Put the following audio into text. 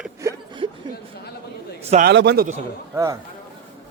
6ला बंद होतो सगळं. हा.